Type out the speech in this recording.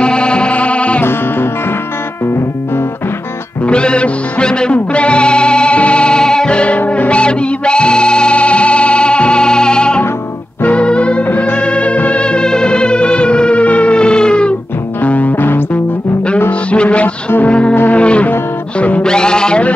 Que se me entra en la herida. El cielo azul seguirá.